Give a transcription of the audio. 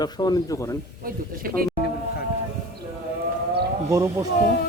ব্যবসা বাণিজ্য করেন। গরু পোস্ত।